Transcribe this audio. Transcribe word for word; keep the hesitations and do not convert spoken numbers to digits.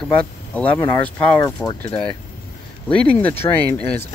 About eleven R's power for today. Leading the train is